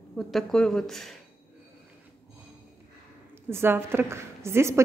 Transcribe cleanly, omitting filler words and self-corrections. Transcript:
Вот такой вот завтрак. Здесь по